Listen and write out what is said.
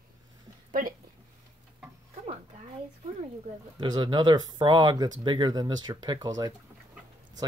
But come on, guys. When are you good? There's another frog that's bigger than Mr. Pickles. It's